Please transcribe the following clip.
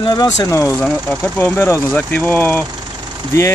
El 911 al Cuerpo de Bomberos nos activó 10.